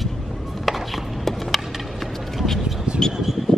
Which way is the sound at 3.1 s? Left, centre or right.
Centre.